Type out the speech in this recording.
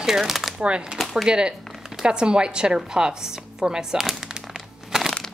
Here, before I forget it, got some white cheddar puffs for my son.